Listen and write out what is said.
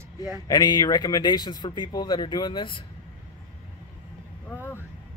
Yeah. Any recommendations for people that are doing this? Oh.